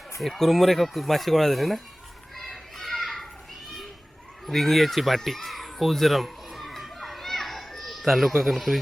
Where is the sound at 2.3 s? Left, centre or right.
Centre.